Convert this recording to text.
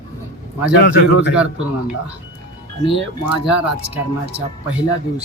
माझ्या बेरोजगार तरुणांना आणि माझ्या राजकारणाच्या पहिल्या दिवशी.